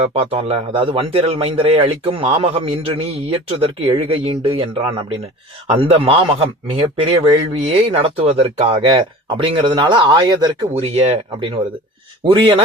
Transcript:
பார்த்தோம்ல, அதாவது வன்திரள் மைந்தரை அளிக்கும் மாமகம் இன்று நீ இயற்றுதற்கு எழுக ஈண்டு என்றான் அப்படின்னு. அந்த மாமகம் மிகப்பெரிய வேள்வியை நடத்துவதற்காக அப்படிங்கிறதுனால ஆயதற்கு உரிய அப்படின்னு வருது. உரியன.